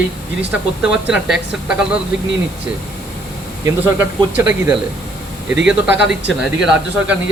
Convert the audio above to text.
এই জিনিসটা করতে পারছে না, ট্যাক্সের টাকাটা তো ঠিক নিয়ে নিচ্ছে। কেন্দ্র সরকার করছেটা কি তাহলে? এদিকে তো টাকা দিচ্ছে না, এদিকে রাজ্য সরকার নিজে।